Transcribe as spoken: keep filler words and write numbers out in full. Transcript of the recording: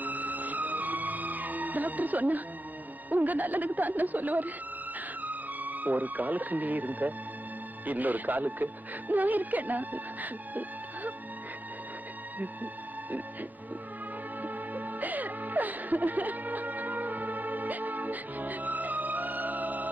Doctor சொன்னா உங்க நல்லதுக்கு தான் சொல்லுவாரு. ஒரு காலுக்கு நீ இருந்த, இன்னொரு காலுக்கு நான் இருக்கேன்னா.